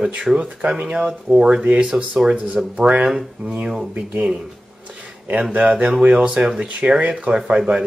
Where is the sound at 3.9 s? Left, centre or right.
Right.